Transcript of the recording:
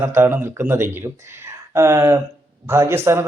നിൽക്കുന്നതെങ്കിലും ഭാഗ്യസ്ഥാനത്ത്.